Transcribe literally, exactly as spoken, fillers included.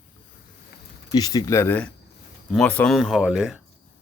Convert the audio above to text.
İçtikleri, masanın hali.